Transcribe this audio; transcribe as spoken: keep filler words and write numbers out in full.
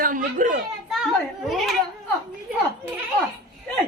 ముగ్గురు.